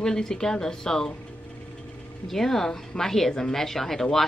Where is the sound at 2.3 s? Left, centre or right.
Centre.